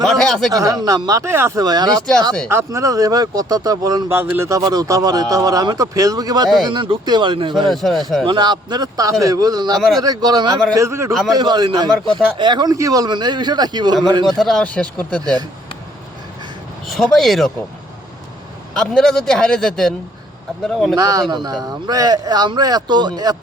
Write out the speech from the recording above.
মাঠে আছে কিনা? না, মাঠে আছে ভাই। আর লিস্টে আছে? আপনারা যেভাবে কথাটা বলেন, বাজিলে তারপরে ওটা পারে তারপরে, আমি তো ফেসবুকে বা এই, দুদিন ঢুকতেই পারি না ভাই। শোনেন, শোনেন, শোনেন, মানে আপনারা তাপে বুঝলেন, আপনারা গরমে ফেসবুকে ঢুকতেই পারি না। আমার কথা এখন কি বলবেন এই বিষয়টা, কি বলবেন? আমার কথাটা আর শেষ করতে দেন। সবাই এরকম, আপনারা যদি হারে যেতেন আপনারা অনেক কথাই না না না, বলতেন। আমরা এত এত।